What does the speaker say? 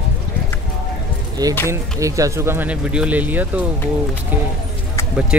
एक दिन एक चाचू का मैंने वीडियो ले लिया तो वो उसके बच्चे।